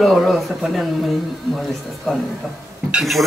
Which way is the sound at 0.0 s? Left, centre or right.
Centre.